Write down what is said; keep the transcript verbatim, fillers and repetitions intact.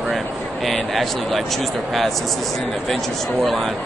And actually like choose their path, since this is an adventure storyline.